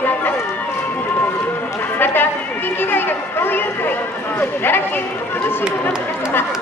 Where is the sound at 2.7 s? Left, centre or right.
Left.